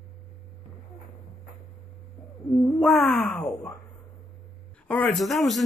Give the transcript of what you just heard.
Wow. Alright, so that was an